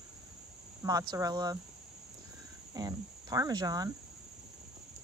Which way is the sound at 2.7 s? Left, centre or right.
Centre.